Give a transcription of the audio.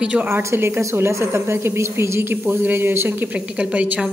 जो 8 से लेकर 16 सितंबर के बीच पीजी की पोस्ट ग्रेजुएशन की प्रैक्टिकल परीक्षा।